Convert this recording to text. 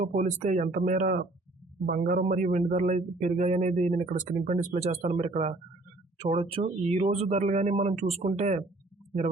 పోలిస్తే ఎంత మేర బంగారం మరియు వెండి ధరలు పెరిగాయి అనేది నేను ఇక్కడ స్క్రీన్ పైన డిస్ప్లే చేస్తాను, మీరు ఇక్కడ చూడొచ్చు. ఈ రోజు ధరలు కానీ మనం చూసుకుంటే.